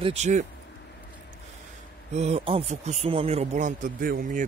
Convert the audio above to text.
Deoarece am făcut suma mirobolantă de 1000.